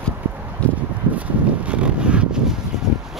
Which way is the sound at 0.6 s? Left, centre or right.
Centre.